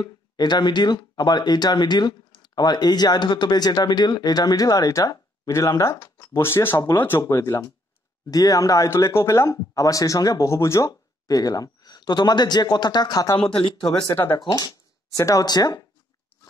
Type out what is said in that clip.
এটার মিডিল, আবার এইটার মিডিল, আবার এই যে আয়তক্ষেত্র পেয়েছি এটার মিডিল, এটার মিডিল আর এইটার মিডিল আমরা বসিয়ে সবগুলো যোগ করে দিলাম। দিয়ে আমরা আয়তলেখও পেলাম, আবার সেই সঙ্গে বহুভুজও পেয়ে গেলাম। তো তোমাদের যে কথাটা খাতার মধ্যে লিখতে হবে সেটা দেখো, সেটা হচ্ছে